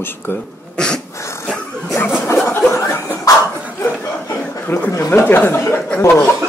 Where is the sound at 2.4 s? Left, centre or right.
Left.